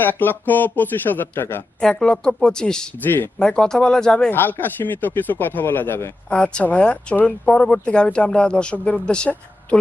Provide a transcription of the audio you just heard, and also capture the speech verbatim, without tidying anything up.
এক লক্ষ পঁচিশ হাজার টাকা। এক লক্ষ পঁচিশ। জি। ভাই, কথা বলা যাবে? হালকা সীমিত কিছু কথা বলা যাবে। আচ্ছা ভাইয়া, চলুন পরবর্তী গাভিটা আমরা দর্শকদের উদ্দেশ্যে।